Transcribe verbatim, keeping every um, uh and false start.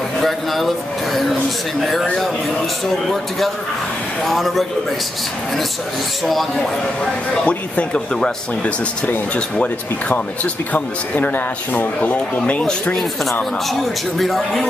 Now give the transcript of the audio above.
Greg and I live in the same area. We, we still work together on a regular basis, and it's, it's still ongoing. What do you think of the wrestling business today and just what it's become? It's just become this international, global, mainstream Well, it's, phenomenon. It's been huge. I mean, we